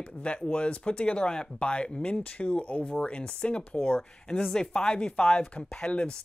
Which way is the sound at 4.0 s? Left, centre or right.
Centre.